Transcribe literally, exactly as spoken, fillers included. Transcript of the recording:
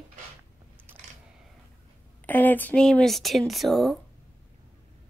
And its name is Tinsel.